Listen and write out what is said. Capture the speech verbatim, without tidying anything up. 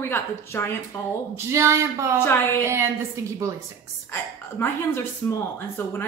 We got the giant ball. Giant ball. Giant. And the stinky bully sticks. I, my hands are small, and so when I